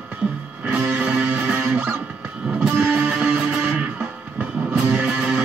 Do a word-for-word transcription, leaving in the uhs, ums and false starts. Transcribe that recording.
(no speech)